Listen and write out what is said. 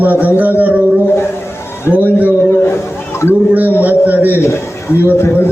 ಗಂಗಾಧರ್ ಅವರು, ಗೋವಿಂದ ಅವರು, ಇವ್ರುಗಳೇ ಮಾತನಾಡಿ ಇವತ್ತು ಬಂದ.